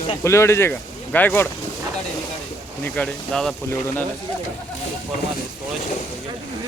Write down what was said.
फुलेवाडीचे का? गायकवाड निकाडे दादा फुलेवाडून आले. सुपर माल आहे, 1600 रुपये गेले.